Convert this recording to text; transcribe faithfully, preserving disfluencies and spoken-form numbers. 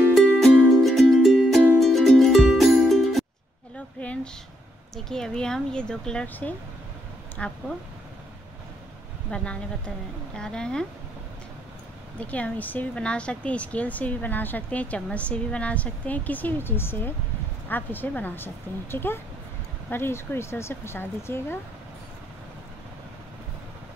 Hello friends, देखिए अभी हम ये दो कलर से आपको बनाने बता जा रहे हैं। देखिए हम इससे भी बना सकते हैं, स्केल से भी बना सकते हैं, चम्मच से भी बना सकते हैं, किसी भी चीज़ से आप इसे बना सकते हैं, ठीक है। पहले इसको इस तरह से फंसा दीजिएगा।